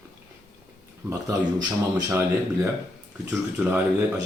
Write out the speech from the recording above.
Bak daha yumuşamamış hali bile, kütür kütür hali bile.